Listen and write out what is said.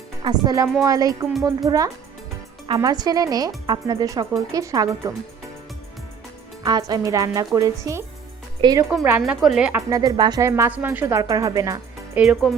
আসসালামু আলাইকুম বন্ধুরা, আমার চ্যানেলে আপনাদের সকলকে স্বাগতম। আজ আমি রান্না করেছি। এইরকম রান্না করলে আপনাদের বাসায় মাছ মাংস দরকার হবে না। এরকম।